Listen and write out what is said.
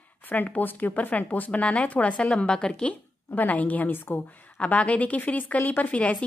Front post के ऊपर front post बनाना है, थोड़ा सा लंबा करके बनाएंगे हम इसको। अब आ गए देखिए फिर इस कली पर, फिर ऐसी।